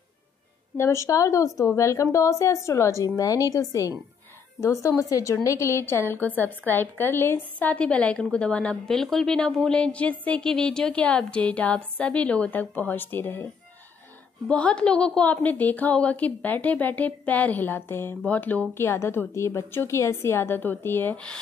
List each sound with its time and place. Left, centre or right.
0.7 s a woman's voice: left
7.5 s a woman's voice: centre
14.5 s a woman's voice: centre
18.9 s a woman's voice: left